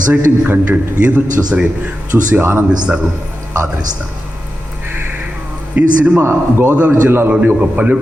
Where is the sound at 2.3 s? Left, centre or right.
Right.